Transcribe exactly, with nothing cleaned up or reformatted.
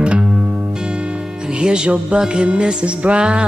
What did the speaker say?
And here's your bucket, Missus Brown.